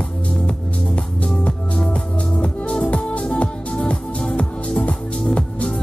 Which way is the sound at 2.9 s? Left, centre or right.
Left.